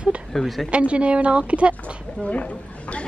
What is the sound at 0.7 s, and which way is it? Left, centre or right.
A woman's voice, right.